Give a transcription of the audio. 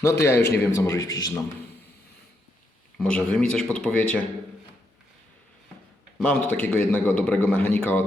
No to ja już nie wiem, co może być przyczyną. Może wy mi coś podpowiecie? Mam tu takiego jednego dobrego mechanika od